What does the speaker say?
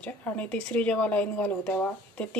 आणि तिसरी जेव्हा लाईन घालू तेव्हा इथे.